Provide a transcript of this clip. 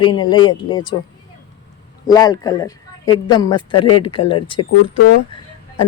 કરીને લઈ જ લેજો. લાલ કલર, એકદમ મસ્ત રેડ કલર છે કુર્તો.